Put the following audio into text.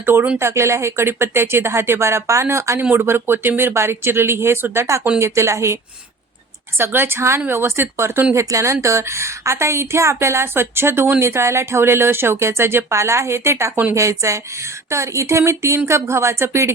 तोडून टाकलेलं आहे. कढीपत्त्याचे 10 ते 12 पानं आणि मुठभर कोथिंबीर बारीक चिरलेली हे सुद्धा टाकून घेतलेलं आहे. सगळं छान व्यवस्थित परतून घेतल्यानंतर आता इथे आपल्याला स्वच्छ धुवून नितळायला ठेवलेलं शेवग्याचं जे पाला आहे ते टाकून घ्यायचं आहे. तर इथे मी 3 कप गव्हाचं पीठ.